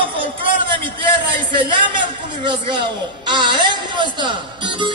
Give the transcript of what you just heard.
Folclor de mi tierra y se llama el culirrasgao. Adentro está.